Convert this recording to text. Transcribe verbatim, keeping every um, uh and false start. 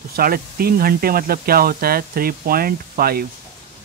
तो साढ़े तीन घंटे मतलब क्या होता है, three point five.